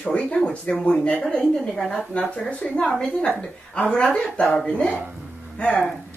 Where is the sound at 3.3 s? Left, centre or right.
Left.